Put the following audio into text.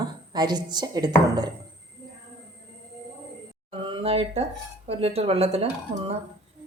അരിച്ച് എടുത്തു കൊണ്ടുവരും. നന്നായിട്ട് 1 ലിറ്റർ വെള്ളത്തിൽ ഒന്ന്.